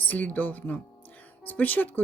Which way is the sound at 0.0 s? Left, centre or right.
Left.